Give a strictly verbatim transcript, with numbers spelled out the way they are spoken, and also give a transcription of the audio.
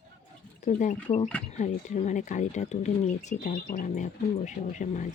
তো দেখো হাঁড়িটার মানে কালিটা তুলে নিয়েছি, তারপর আমি এখন বসে বসে মাছ।